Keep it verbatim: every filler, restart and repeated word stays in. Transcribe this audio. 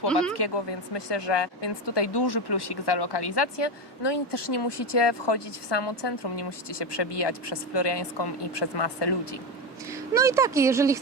Słowackiego, więc myślę, że więc tutaj duży plusik za lokalizację. No i też nie musicie wchodzić w samo centrum, nie musicie się przebijać przez Floriańską i przez masę ludzi. No i tak, jeżeli